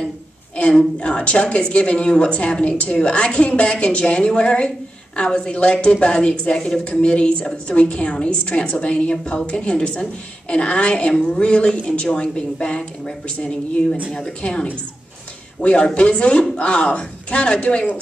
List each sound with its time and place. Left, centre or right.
0.6 s a woman's voice: left